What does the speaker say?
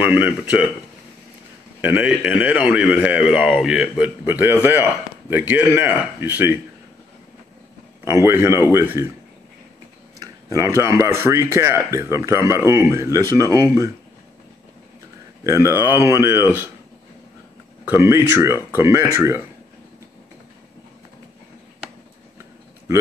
Women in particular. And they don't even have it all yet, but they're there. They're getting there, you see. I'm waking up with you. And I'm talking about free captives. I'm talking about Umi. Listen to Umi. And the other one is Cometria. Cometria.